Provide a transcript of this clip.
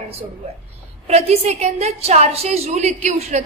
सोडवूया. प्रति second 400 joule इतकी उष्णता.